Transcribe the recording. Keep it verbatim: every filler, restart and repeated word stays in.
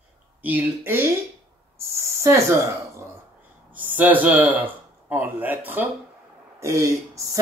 Il est seize heures. seize heures en lettres et.